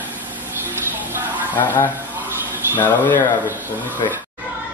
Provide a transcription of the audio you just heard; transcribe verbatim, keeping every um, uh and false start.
Uh-uh. Not over there, Aubrey. Come this way.